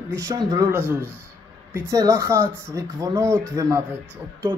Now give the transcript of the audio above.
לישון ולא לזוז. פצעי לחץ, ריקבונות ומוות. אותו.